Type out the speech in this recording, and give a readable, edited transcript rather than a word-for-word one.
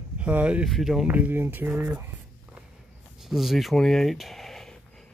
If you don't do the interior. This is Z28.